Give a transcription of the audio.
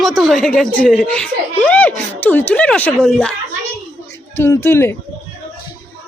মতো হয়ে গেছে। তুলতুলে রসগোল্লা, তুলতুলে।